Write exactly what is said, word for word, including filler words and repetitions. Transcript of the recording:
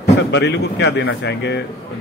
Sir, Bareilly को क्या देना चाहेंगे?